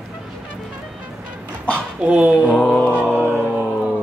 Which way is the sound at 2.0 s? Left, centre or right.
Centre.